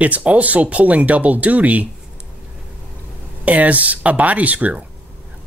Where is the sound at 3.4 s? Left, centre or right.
Right.